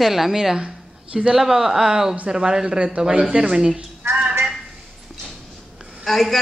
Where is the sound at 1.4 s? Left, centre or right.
Centre.